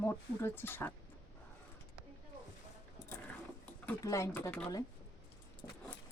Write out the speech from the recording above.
মোট ফুট হচ্ছে 7 foot line যেটাকে বলে।